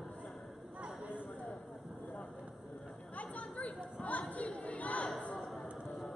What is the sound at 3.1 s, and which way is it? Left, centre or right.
Chatter, left.